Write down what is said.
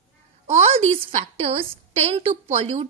All these factors tend to pollute.